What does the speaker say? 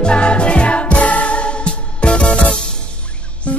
Parler.